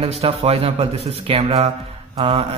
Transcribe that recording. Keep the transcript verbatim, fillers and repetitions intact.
Of stuff. For example, this is camera, uh,